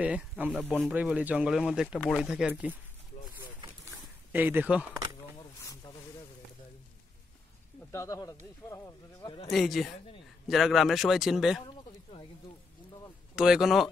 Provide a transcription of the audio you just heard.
আমরা বনবড়ই বলি, জঙ্গলের মধ্যে একটা বড়ই থাকে আর কি। এই দেখো, এই যে যারা গ্রামের সবাই চিনবে। তো এখনো।